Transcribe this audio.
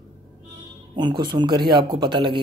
उनको सुनकर ही आपको पता लगेगा।